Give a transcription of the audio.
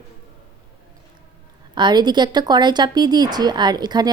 আর এদিকে একটা কড়াই চাপিয়ে দিয়েছি, আর এখানে।